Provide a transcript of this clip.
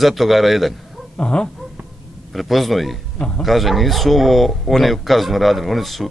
Zato ga jedan. Aha. Prepoznao ih. Kaže, nisu ovo oni kaznu radili, oni su.